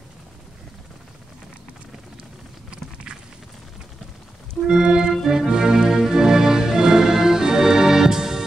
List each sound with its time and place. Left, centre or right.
4.6 s organ: centre
5.1 s music: centre